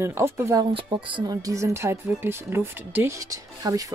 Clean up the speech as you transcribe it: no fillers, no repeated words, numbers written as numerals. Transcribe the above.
Aufbewahrungsboxen und die sind halt wirklich luftdicht. Habe ich für